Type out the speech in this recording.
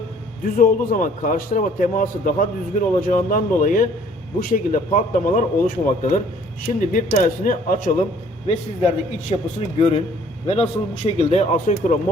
Düz olduğu zaman karşı tarafa teması daha düzgün olacağından dolayı bu şekilde patlamalar oluşmamaktadır. Şimdi bir tanesini açalım ve sizler de iç yapısını görün ve nasıl bu şekilde asenkron.